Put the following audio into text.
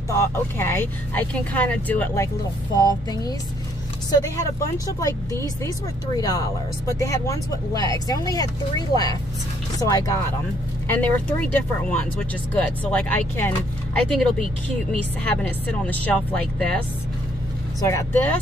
Thought, okay, I can kind of do it like little fall thingies. So they had a bunch of like these. These were $3, but they had ones with legs. They only had 3 left, so I got them. And they were 3 different ones, which is good. So like I think it'll be cute me having it sit on the shelf like this. So I got this.